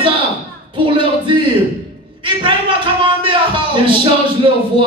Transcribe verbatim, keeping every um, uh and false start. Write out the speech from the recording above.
Ça pour leur dire, Ibrahimu akamwambia hao, ils changent leur voix.